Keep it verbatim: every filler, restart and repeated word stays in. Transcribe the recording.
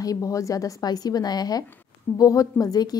ही बहुत ज़्यादा स्पाइसी बनाया है। बहुत मज़े की।